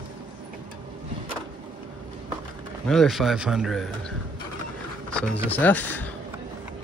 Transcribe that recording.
Another 500. So is this F?